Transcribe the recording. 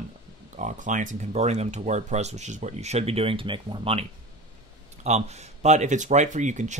clients and converting them to WordPress, which is what you should be doing to make more money. But if it's right for you, you can